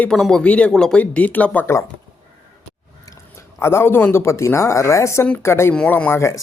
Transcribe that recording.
இப்போ நம்ம வீடியோக்குள்ளே போய் டீட்டெயிலாக பார்க்கலாம். அதாவது வந்து பார்த்திங்கன்னா ரேஷன் கடை மூலமாக,